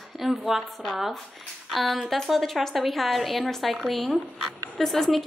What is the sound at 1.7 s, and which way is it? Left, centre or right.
A woman's voice, centre.